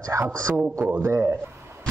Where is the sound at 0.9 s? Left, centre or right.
Right.